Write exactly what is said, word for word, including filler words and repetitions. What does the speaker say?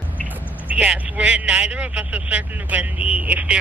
Yes, we're neither of us are certain when the if there.